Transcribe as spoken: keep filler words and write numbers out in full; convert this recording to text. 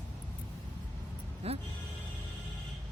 Hah?